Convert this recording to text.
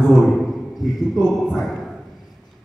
Rồi thì chúng tôi cũng phải.